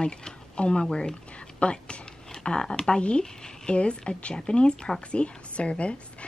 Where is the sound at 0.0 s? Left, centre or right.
Left.